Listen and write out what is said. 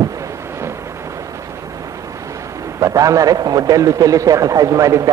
Ba tax na rek mu dellu ca li Cheikh El Hadj Malick.